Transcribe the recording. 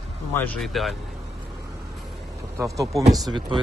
Ну, майже ідеальний. Тобто авто повністю відповідає.